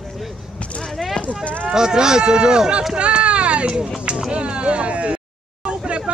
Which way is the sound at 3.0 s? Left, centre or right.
Right.